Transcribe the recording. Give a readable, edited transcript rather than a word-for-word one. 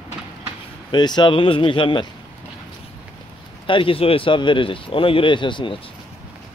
Ve hesabımız mükemmel. Herkes o hesabı verecek. Ona göre yaşasınlar.